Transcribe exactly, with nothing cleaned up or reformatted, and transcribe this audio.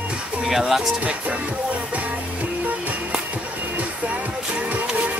We got lots to pick from.